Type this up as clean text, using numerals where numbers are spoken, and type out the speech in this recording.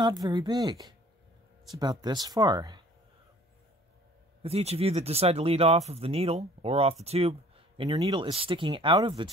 Not very big. It's about this far. With each of you that decide to lead off of the needle or off the tube, and your needle is sticking out of the